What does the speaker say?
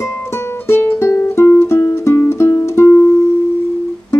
(no speech)